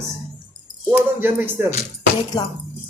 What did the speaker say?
O adam gelmek ister mi? Reklam.